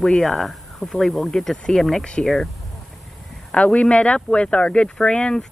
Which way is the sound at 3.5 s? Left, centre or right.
Centre.